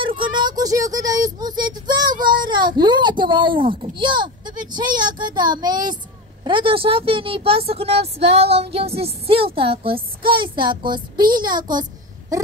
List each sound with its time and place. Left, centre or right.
0.2 s a child's voice: centre